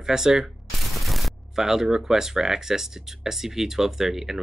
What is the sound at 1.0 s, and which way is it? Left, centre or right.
Speech, centre.